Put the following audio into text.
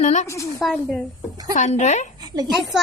Anak? Thunder. Thunder? Ay,